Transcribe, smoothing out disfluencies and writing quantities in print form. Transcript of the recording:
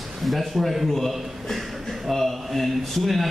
That's where I grew up. And soon enough.